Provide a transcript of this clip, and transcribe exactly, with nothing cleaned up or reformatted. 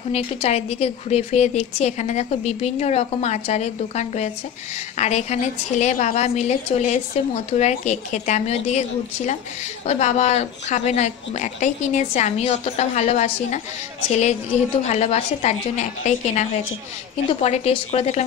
এখন একটু চারিদিকে ঘুরে ফিরে দেখছি। এখানে দেখো বিভিন্ন রকম আচারের দোকান রয়েছে। আর এখানে ছেলে বাবা মিলে চলে এসেছে মথুরার কেক খেতে। আমি ওদিকে ঘুরছিলাম, ওর বাবা খাবে না, একটাই কিনেছে। আমি অতটা ভালোবাসি না, ছেলে যেহেতু ভালোবাসে তার জন্য একটাই কেনা হয়েছে। কিন্তু পরে টেস্ট করে দেখলাম।